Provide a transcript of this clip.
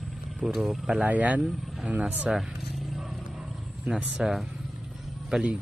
Puro palayan ang nasa paligid.